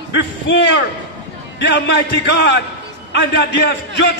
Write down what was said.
Before the Almighty God, and that day of judgment.